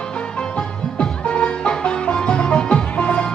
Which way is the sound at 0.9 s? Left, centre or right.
Left.